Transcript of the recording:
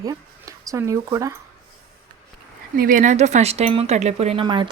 So ನೀವು ಕೂಡ ನೀವೇನಾದರೂ ಫಸ್ಟ್ ಟೈಮು ಕಡಲೆಪುರಿನ ಮಾಡ್ತಾ.